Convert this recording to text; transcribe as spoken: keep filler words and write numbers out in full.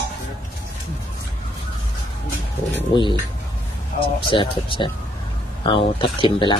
โอ้ย แซ่บแซ่บแซ่บ เอาทับทิมไปล้าง